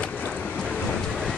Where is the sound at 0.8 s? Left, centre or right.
Centre.